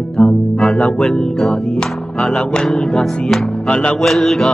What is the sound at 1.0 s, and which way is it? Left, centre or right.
Mantra, centre.